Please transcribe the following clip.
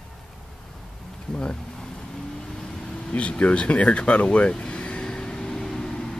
Come on. Usually goes in there right away.